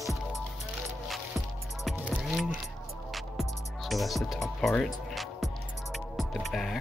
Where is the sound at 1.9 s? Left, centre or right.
Right.